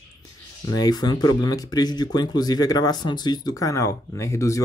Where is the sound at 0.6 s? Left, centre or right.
Centre.